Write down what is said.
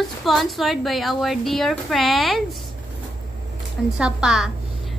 Sponsored by our dear friends. Unsa pa?